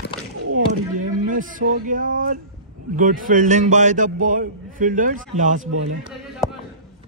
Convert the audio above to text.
और ये मिस हो गया और good fielding by the ball fielders. Last ball है।